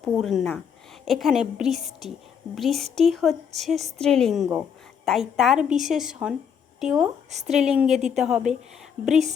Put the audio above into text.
পূর্ণা। এখানে বৃষ্টি, বৃষ্টি হচ্ছে স্ত্রীলিঙ্গ, তাই তার বিশেষণটিও স্ত্রীলিঙ্গে দিতে হবে।